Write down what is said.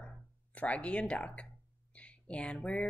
Froggy and Duck. And where